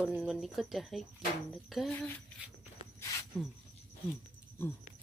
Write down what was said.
วันนี้ก็จะให้กินนะคะ